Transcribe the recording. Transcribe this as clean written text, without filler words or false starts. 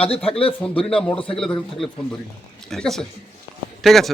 কাজে থাকলে ফোন ধরি না, মোটর সাইকেলে থাকলে ফোন ধরি না, ঠিক আছে? ঠিক আছে।